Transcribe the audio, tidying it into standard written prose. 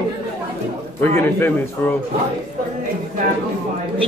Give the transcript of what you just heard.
We're getting famous, for real.